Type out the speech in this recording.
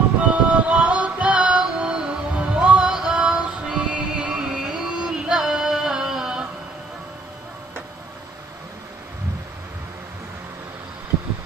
بكرة وأصيلا.